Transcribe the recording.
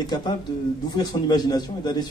Capable d'ouvrir son imagination et d'aller